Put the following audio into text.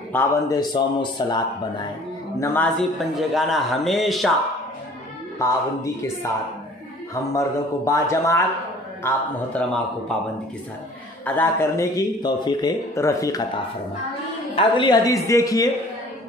पाबंद सौम सलात बनाए। नमाजी पंजगाना हमेशा पाबंदी के साथ, हम मर्दों को बाजमात, आप मोहतरमा को पाबंदी के साथ अदा करने की तौफीक रफ़ीक अता फरमाए। अगली हदीस देखिए।